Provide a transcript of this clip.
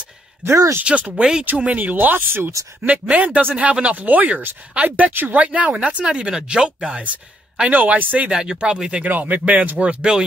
There is just way too many lawsuits. McMahon doesn't have enough lawyers. I bet you right now, and that's not even a joke, guys. I know I say that, you're probably thinking, oh, McMahon's worth billions.